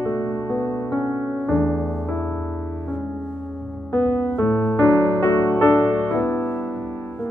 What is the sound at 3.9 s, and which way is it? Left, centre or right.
Music, left.